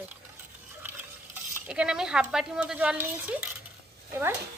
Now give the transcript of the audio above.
এখানে আমি হাফ বাটি মতো জল নিয়েছি। এবার